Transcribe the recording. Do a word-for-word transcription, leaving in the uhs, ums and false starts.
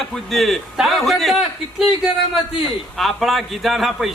ખુદની. તાર કરતા કેટલી ગરમ હતી. આપણા ગીધાના પૈસા.